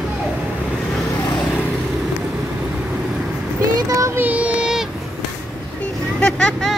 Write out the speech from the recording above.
Tito Vic!